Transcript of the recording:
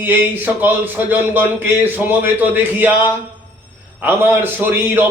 এই সকল স্বজনগণকে সমবেত দেখিয়া আমার শরীর।